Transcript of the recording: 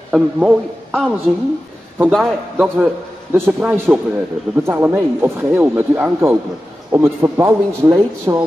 Een mooi aanzien. Vandaar dat we de surprise shopper hebben. We betalen mee of geheel met uw aankopen. Om het verbouwingsleed, zoals